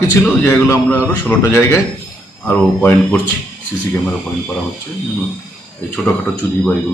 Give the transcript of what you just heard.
ছিল জায়গাগুলো আমরা আরও 16টা জায়গায় আরও পয়েন্ট করছি, CC camera point করা হচ্ছে, এই ছোটোখাটো চুরি বা এগুলো।